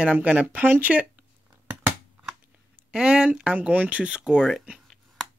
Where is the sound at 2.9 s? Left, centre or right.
Right.